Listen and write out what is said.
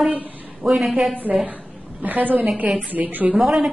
לי, הוא ינקה אצלך, אחרי זה הוא ינקה אצלי, כשהוא יגמור לנקות.